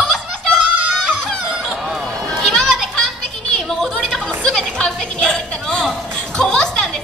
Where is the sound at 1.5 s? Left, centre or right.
Centre.